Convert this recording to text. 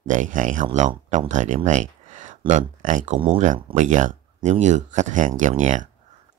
để hại Hồng Loan trong thời điểm này. Nên ai cũng muốn rằng bây giờ nếu như khách hàng vào nhà.